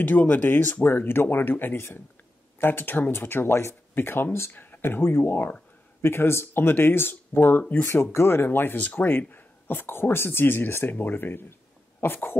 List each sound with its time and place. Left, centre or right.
0.0 s speech: left
4.5 s speech: left
8.7 s speech: left
9.3 s a sound: left
10.1 s speech: left